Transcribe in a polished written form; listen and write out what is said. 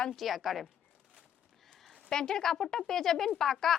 আকারে। প্যান্টের কাপড়টা পেয়ে যাবেন পাকা।